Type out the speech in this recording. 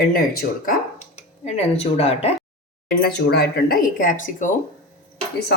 എണ്ണ ഒഴിച്ച് കൊടുക്കാം. എണ്ണ ഒന്ന് ചൂടാകട്ടെ. എണ്ണ ചൂടായിട്ടുണ്ട്. ഈ ക്യാപ്സിക്കവും ഈ